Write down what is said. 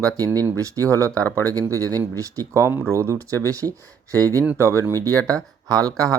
বা 3 দিন বৃষ্টি হলো, তারপরে কিন্তু যেদিন বৃষ্টি কম, রোদ উঠছে বেশি, সেই দিন টবের মিডিয়াটা হালকা।